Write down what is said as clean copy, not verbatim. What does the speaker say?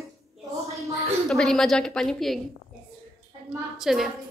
अब हलीमा जाके पानी पिएगी। चलिए।